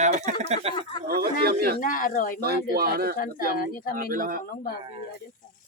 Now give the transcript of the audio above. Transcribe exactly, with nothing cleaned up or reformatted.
น่ากินน่าอร่อยมากเลยค่ะทุกท่านจ๋านี่ค่ะเมนูของน้องบาเบียด้วยค่ะ